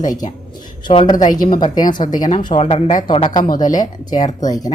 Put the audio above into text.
തയ്ക്കാം. Shoulder തയ്ക്കുമ്പോൾ പ്രത്യേകം ശ്രദ്ധിക്കണം, ഷോൾഡറിന്റെ തുടക്കം മുതൽ ചേർത്ത് തയ്ക്കണം.